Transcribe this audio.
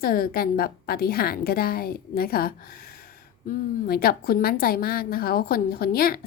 จอกันแบบปาฏิหาริย์ก็ได้นะคะเหมือนกับคุณมั่นใจมากนะคะว่าคนคนเนี้ย